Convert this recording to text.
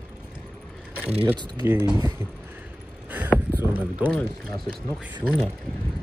Und jetzt gehe ich zu McDonald's, das ist noch schöner.